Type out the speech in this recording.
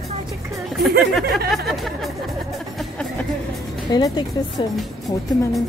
Elijah cooks. Layla, take this watermelon.